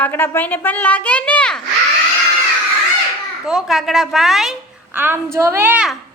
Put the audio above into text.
કાગડાભાઈને પણ લાગે ને? તો કાગડાભાઈ આમ જોવે.